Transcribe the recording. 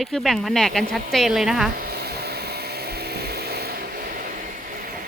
นี่คือแบ่งแผนกกันชัดเจนเลยนะคะ